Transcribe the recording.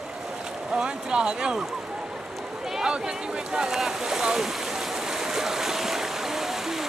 Oh, entrate, oh! Oh, senti come qua la l'acqua qua, oh!